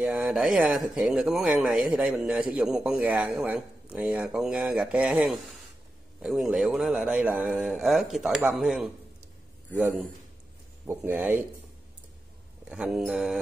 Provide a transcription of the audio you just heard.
Để thực hiện được cái món ăn này thì đây mình sử dụng một con gà các bạn. Này con gà tre ha. Cái nguyên liệu của nó là đây là ớt với tỏi băm ha, gừng, bột nghệ, hành.